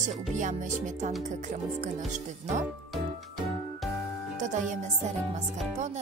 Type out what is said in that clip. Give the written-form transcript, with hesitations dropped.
Ubijamy śmietankę kremówkę na sztywno. Dodajemy serek mascarpone.